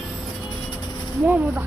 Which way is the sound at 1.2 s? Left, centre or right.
Right.